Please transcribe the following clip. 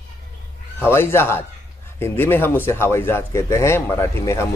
हवाई जहाज, हिंदी में हम उसे हवाई जहाज कहते हैं, मराठी में हम।